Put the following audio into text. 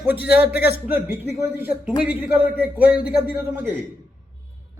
25,000 টাকা স্কুটার বিক্রি করে দিয়েছে, তুমি বিক্রি করার কে কয় অধিকার দিল তোমাকে?